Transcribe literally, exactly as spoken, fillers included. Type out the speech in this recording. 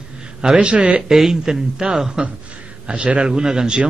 A veces he intentado hacer alguna canción.